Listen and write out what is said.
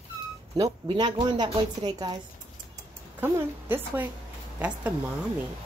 Nope, we're not going that way today, guys. Come on, this way. That's the mommy.